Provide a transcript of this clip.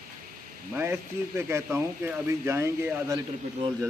मैं इस चीज़ पे कहता हूँ कि अभी जाएंगे, आधा लीटर पेट्रोल।